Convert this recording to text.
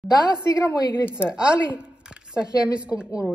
Danas igramo igrice, ali sa hemijskom u ruci.